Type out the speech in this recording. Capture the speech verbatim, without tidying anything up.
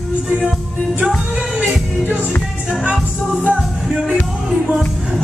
The only drug in me, just a gangster, I'm so thug. You're the only one.